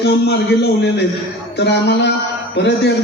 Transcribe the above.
काम मार्गी लावलेलं आहे. तर आम्हाला परत एकदा.